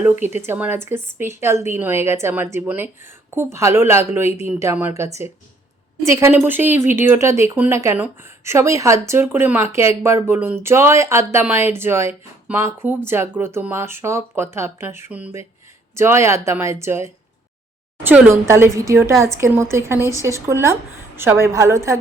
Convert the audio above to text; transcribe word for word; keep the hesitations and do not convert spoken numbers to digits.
কেটেছে আমার আজকে, স্পেশাল দিন হয়ে গেছে আমার জীবনে, খুব ভালো লাগলো এই দিনটা আমার কাছে। যেখানে বসে এই ভিডিওটা দেখুন না কেন, সবাই হাত জোর করে মাকে একবার বলুন, জয় আদ্যা মায়ের জয়। মা খুব জাগ্রত, মা সব কথা আপনার শুনবে। জয় আদ্যা মায়ের জয়। চলুন তাহলে ভিডিওটা আজকের মতো এখানেই শেষ করলাম। সবাই ভালো থাকবেন।